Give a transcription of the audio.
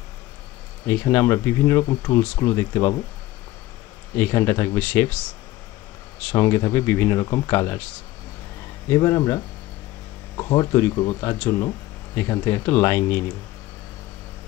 এইখানে আমরা বিভিন্ন রকম টুলসগুলো দেখতে পাবো। এইখানটা থাকবে শেপস, সঙ্গে থাকবে বিভিন্ন রকম কালার্স। এবার আমরা ঘর তৈরি করব, তার জন্য এখান থেকে একটা লাইন নিয়ে নিব।